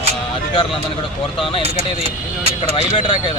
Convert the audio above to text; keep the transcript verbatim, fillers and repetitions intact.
అధికారులందరినీ కూడా కోరుతా ఉన్నా. ఎందుకంటే ఇది ఇక్కడ రైల్వే ట్రాక్.